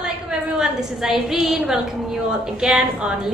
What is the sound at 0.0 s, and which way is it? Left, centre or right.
A woman's voice, centre.